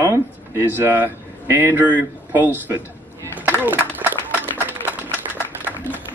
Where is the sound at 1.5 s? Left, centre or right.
Right.